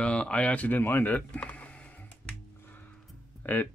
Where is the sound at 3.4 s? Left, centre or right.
Left.